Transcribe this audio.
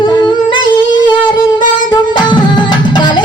உன்னை அறிந்ததுண்டால்.